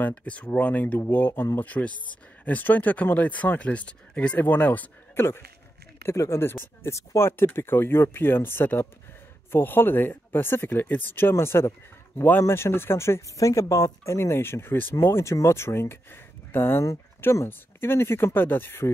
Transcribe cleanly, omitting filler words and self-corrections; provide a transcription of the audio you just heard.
Is running the war on motorists and is trying to accommodate cyclists against everyone else. Take a look. Take a look at this. It's quite typical European setup for holiday. Specifically, it's German setup. Why I mention this country? Think about any nation who is more into motoring than Germans. Even if you compare that.